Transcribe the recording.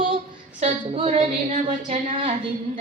ಸದ್ಗುರುವಿನ ವಚನದಿಂದ.